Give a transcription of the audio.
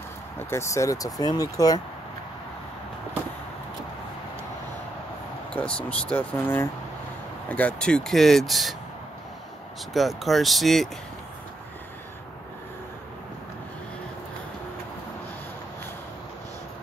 Like I said, it's a family car. Got some stuff in there. I got two kids. So got car seat.